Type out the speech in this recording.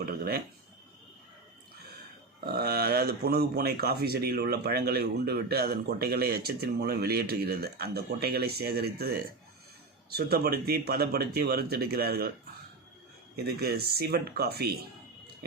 போட்டிருக்கிறேன். அதாவது புனுகு பூனை காஃபி செடியில் உள்ள பழங்களை உண்டுவிட்டு அதன் கொட்டைகளை எச்சத்தின் மூலம் வெளியேற்றுகிறது. அந்த கொட்டைகளை சேகரித்து சுத்தப்படுத்தி பதப்படுத்தி வறுத்தெடுக்கிறார்கள். இதுக்கு சிவட் காஃபி.